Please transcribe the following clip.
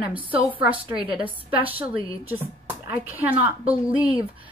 I'm so frustrated, especially just, I cannot believe